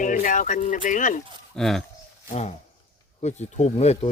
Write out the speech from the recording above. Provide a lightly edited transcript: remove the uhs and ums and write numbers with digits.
แล้วคันได้เงิน เออ คือสิทุ่มเลยตัว